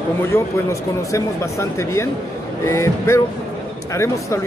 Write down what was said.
Como yo, pues nos conocemos bastante bien, pero haremos hasta lo